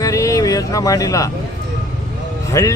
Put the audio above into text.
ಯೋಜನೆ ಮಾಡಿಲ್ಲ. ಹಳ್ಳಿ.